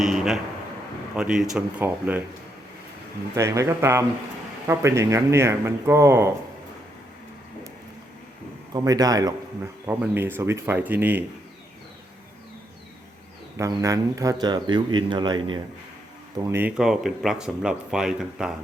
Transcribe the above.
นะ พอดีชนขอบเลย แต่อย่างไรก็ตามถ้าเป็นอย่างนั้นเนี่ยมันก็ไม่ได้หรอกนะ เพราะมันมีสวิตช์ไฟที่นี่ ดังนั้นถ้าจะ built-in อะไรเนี่ย ตรงนี้ก็เป็นปลั๊กสำหรับไฟต่างๆ